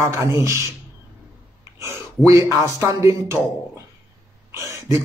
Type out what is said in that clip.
An inch. We are standing tall. The